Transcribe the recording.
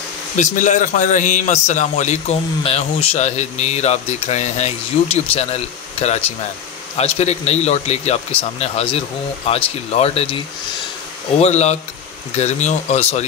बिस्मिल्लाहिर्रहमानिर्रहीम, अस्सलाम वालेकुम। मैं हूं शाहिद मीर, आप देख रहे हैं YouTube channel Karachi man. आज फिर एक नई लॉट लेके आपके सामने हाजिर हूं। आज की लॉट है जी ओवरलॉक गर्मियों सॉरी।